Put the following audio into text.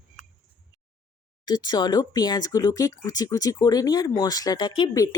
তো চলো পেঁয়াজগুলোকে কুচি কুচি করে নিই আর মশলাটাকে বেটে।